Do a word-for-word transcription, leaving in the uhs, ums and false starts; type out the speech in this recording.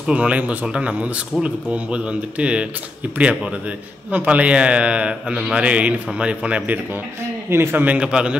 School நுழையும் போது சொல்கிறேன், நம்ம வந்து ஸ்கூலுக்கு போகும்போது வந்துட்டு இப்படியா போகிறது, நம்ம பழைய அந்த மாதிரி யூனிஃபார்ம் மாதிரி போனால் எப்படி இருக்கும், யூனிஃபார்ம் எங்கே பார்க்கணும்னு.